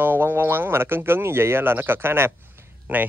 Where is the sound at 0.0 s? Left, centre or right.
Right.